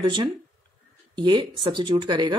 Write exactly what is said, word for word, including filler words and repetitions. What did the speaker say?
Hydrogen ये substitute करेगा।